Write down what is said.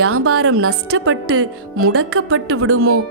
வியாபாரம் நஷ்டப்பட்டு முடக்கப்பட்டு விடுமோ?